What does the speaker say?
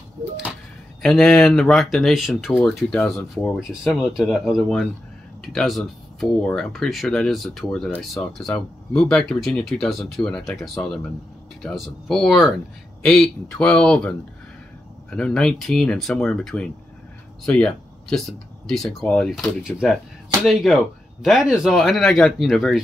And then the Rock the Nation Tour 2004, which is similar to that other one, 2004. I'm pretty sure that is the tour that I saw, because I moved back to Virginia in 2002, and I think I saw them in 2004 and 8 and 12 and I know 19 and somewhere in between. So yeah, just a decent quality footage of that. So there you go. That is all. And then I got, you know, very